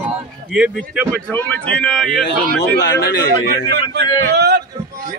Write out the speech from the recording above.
ये बिच्चे 100 में 3, ये 100 में 3, ये।